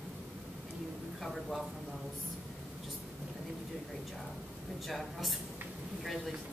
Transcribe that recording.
And you recovered well from those. Just, I think you did a great job. Good job, Russell. Congratulations.